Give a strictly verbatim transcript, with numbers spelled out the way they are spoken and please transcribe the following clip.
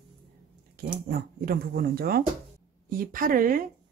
이렇게 어, 이런 부분은요. 이 팔을.